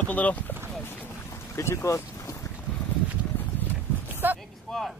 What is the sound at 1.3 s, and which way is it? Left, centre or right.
Boat, left.